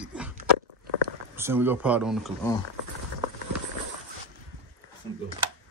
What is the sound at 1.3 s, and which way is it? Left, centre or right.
Speech, centre.